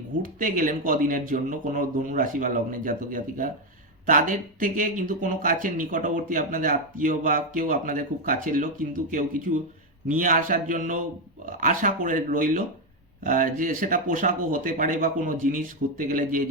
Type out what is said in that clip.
ঘুরতে গেলেন কদিনের জন্য কোনো ধনুরাশি বা লগ্নের জাতক জাতিকা, তাদের থেকে কিন্তু কোনো কাছের নিকটবর্তী আপনাদের আত্মীয় বা কেউ আপনাদের খুব কাছের লোক কিন্তু কেউ কিছু নিয়ে আসার জন্য আশা করে রইল, যে সেটা পোশাকও হতে পারে বা কোনো জিনিস ঘুরতে গেলে যে।